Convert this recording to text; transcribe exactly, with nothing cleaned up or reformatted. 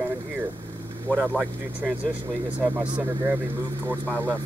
Down in here. What I'd like to do transitionally is have my center of gravity move towards my left.